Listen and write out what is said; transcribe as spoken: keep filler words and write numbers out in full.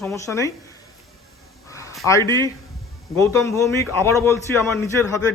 সমস্যা নেই। আইডি গৌতম ভৌমিক, আবারও বলছি, আমার নিজের হাতে।